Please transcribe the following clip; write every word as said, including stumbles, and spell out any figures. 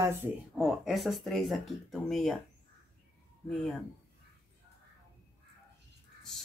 Fazer, ó, essas três aqui que estão meia, meia.